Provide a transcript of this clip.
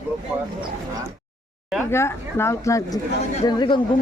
ಈಗ ನಾಲ್ಕು ನಾಲ್ಕು ಜನರಿಗೆ ಒಂದು ಗುಂಪು.